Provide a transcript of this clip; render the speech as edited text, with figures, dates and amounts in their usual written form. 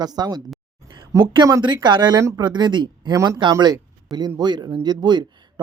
सावंत, मुख्यमंत्री कार्यालयीन प्रतिनिधी हेमंत कांबळे, मिलिंद भोईर, रणजित भोईर.